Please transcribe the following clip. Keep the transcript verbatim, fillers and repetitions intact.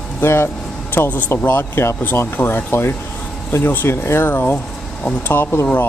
That tells us the rod cap is on correctly. Then you'll see an arrow on the top of the rod.